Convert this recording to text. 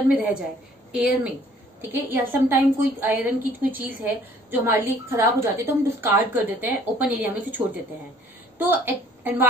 में रह जाए, एयर में, ठीक है, या समटाइम कोई आयरन की कोई चीज है जो हमारे लिए खराब हो जाती है तो हम डिस्कार्ड कर देते हैं, ओपन एरिया में से छोड़ देते हैं। तो।